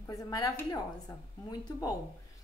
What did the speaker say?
Coisa maravilhosa, muito bom.